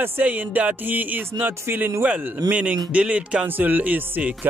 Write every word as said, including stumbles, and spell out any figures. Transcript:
Saying that he is not feeling well, meaning the lead counsel is sick.